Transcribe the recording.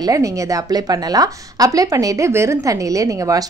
நீங்கள் இதை அப்ளை பண்ணலாம். அப்ளை பண்ணிவிட்டு வெறும் தண்ணியிலே நீங்கள் வாஷ்